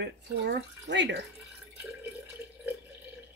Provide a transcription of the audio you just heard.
It for later.